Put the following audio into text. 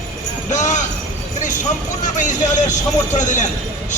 না, তিনি সম্পূর্ণরূপে ইসরায়েলের সমর্থন দিলেন।